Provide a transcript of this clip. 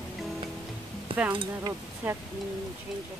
Found metal detecting, change up.